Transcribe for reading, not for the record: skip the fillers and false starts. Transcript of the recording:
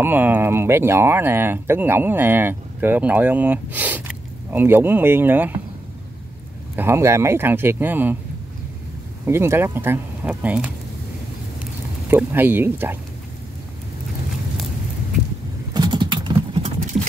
Bé nhỏ nè, Tấn Ngỗng nè, rồi ông nội ông Dũng Miên nữa. Rồi hổm gài mấy thằng thiệt nữa mà dính cái lóc này tăng, lóc này chốt hay dữ trời.